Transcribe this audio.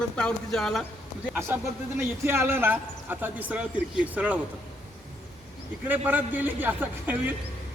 वृत्तावरती जेव्हा आला, म्हणजे अशा पद्धतीने इथे आलं ना, आता ती सरळ तिरकी सरळ होतं. इकडे परत गेली की आता काय होईल?